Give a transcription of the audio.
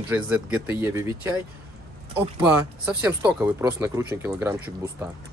JZ GTE VVTi. Опа! Совсем стоковый, просто накручен килограммчик буста.